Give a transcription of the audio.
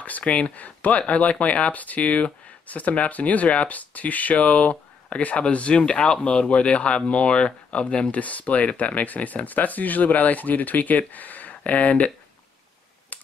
Screen. But I like my apps to, system apps and user apps, to show, I guess, have a zoomed out mode where they'll have more of them displayed, if that makes any sense. That's usually what I like to do to tweak it. And